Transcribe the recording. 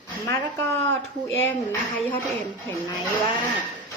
มะละกอ 2M นะคะยี่ห้อ 2M เห็นไหมว่า